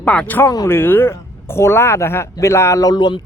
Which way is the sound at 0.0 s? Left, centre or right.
Centre.